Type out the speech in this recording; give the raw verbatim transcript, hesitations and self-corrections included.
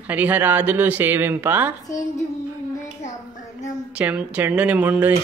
హరిహరాదులు సేవింప చెం చండుని ముండుని.